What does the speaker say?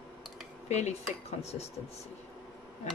Fairly thick consistency. And